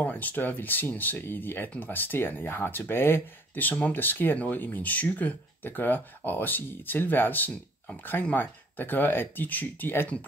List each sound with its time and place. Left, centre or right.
0.0 s speech: left